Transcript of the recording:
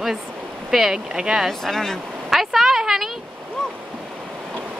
Was big, I guess. I don't know. I saw it, honey.